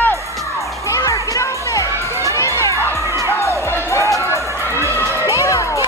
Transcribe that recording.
Taylor, get open! Get in there! Taylor, get